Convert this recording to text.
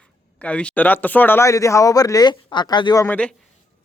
काय विषय. तर आता सोडा लागली ती, हवा भरली आकाश दिवामध्ये.